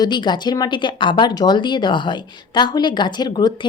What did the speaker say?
যদি গাছের মাটিতে আবার জল দিয়ে দেওয়া হয় তাহলে গাছের গ্রোথ।